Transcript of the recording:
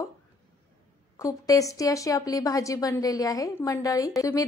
खूप टेस्टी अशी आपली भाजी बनलेली आहे. मंडळी, तुम्ही